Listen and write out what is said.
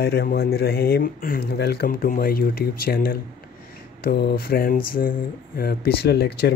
Rahim, welcome to my YouTube channel. तो friends, पिछले lecture.